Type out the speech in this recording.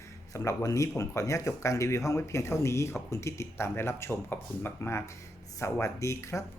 สำหรับวันนี้ผมขออนุญาตจบการรีวิวห้องไว้เพียงเท่านี้ ขอบคุณที่ติดตามและรับชมขอบคุณมากๆ สวัสดีครับ